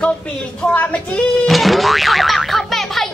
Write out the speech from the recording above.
ខុសពីធម្មជាតិ ខុសបាក់ខុសបែបហើយ។